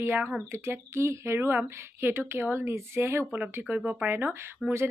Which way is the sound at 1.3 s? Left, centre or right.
Right.